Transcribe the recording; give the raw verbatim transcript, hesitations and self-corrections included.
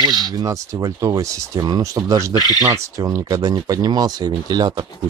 Вольт двенадцативольтовой системы. Ну, чтобы даже до пятнадцати он никогда не поднимался, и вентилятор пусть.